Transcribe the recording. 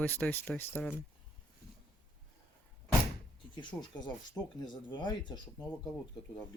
З тої сторони. Тільки що ж казав, шток не задвигається, щоб нова колодка туди влізла.